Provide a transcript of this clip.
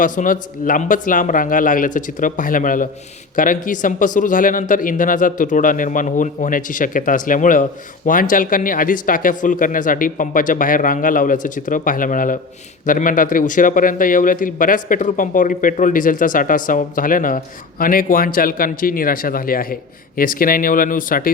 पासूनच लांबच लांब रांगा लागल्याचं चित्र पाहायला मिळालं. कारण की संप सुरू झाल्यानंतर इंधनाचा तुटवडा निर्माण होण्याची शक्यता असल्यामुळं वाहन चालकांनी आधीच टाक्या फुल करण्यासाठी पंपाच्या बाहेर रांगा लावल्याचं चित्र पाहायला मिळालं. दरम्यान रात्री उशिरापर्यंत येवल्यातील बऱ्याच पेट्रोल पंपावरील पेट्रोल डिझेलचा साठा समाप्त झाल्यानं अनेक वाहन चालकांची निराशा झाली आहे. SK9 Yeola न्यूजसाठी.